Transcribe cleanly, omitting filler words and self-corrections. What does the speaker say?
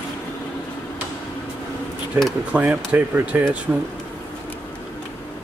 Taper clamp, taper attachment.